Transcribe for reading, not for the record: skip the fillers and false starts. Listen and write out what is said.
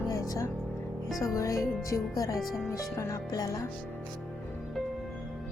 घ्यायचा. हे सगळं एकजीव करायचं मिश्रण आपल्याला.